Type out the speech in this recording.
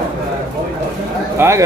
רגע.